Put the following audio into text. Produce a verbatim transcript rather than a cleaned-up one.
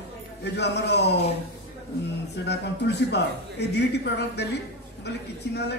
ଏ ଯେଉଁ ଆମର ସେଟା କ'ଣ ତୁଳସୀ ପାୱାର, ଏଇ ଦୁଇଟି ପ୍ରଡକ୍ଟ ଦେଲି। ମୁଁ କହିଲି କିଛି ନହେଲେ।